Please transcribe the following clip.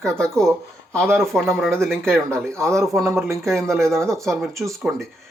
ఖాతాకు Aadhaar phone number అనేది link అయి ఉండాలి. ఆధార్ phone number link అయిందా లేదా అనేది ఒకసారి మీరు చూసుకోండి.